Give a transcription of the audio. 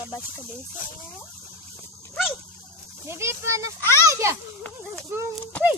Bate a cabeça. Vai! Baby, panas aja.